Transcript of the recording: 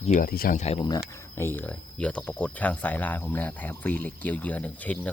เหยื่อที่ช่างใช้ผมเนี่ยนี่เลยเหยื่อตกปรากฏช่างสายลายผมเนี่ยแถมฟรีเหล็กเกลียวเหยื่อ1ชิ้นนะ